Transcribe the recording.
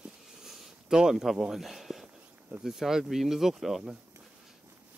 Dauert ein paar Wochen. Das ist ja halt wie eine Sucht auch, ne?